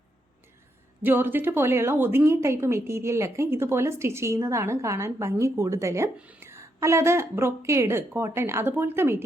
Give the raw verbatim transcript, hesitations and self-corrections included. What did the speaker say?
Georgette പോലെയുള്ള ഒതുങ്ങിയ type മെറ്റീരിയലിലൊക്കെ ഇതുപോലെ stitch ചെയ്യുന്നതാണ് കാണാൻ ഭംഗി കൂടുതൽ. അല്ലാതെ ബ്രൊക്കേഡ്, കോട്ടൺ അതുപോലത്തെ മെറ്റീരിയൽ.